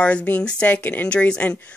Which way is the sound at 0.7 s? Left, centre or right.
Left.